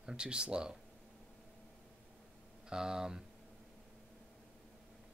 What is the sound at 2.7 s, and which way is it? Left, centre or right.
Speech, centre.